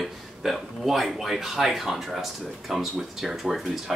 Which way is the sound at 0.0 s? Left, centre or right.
Centre.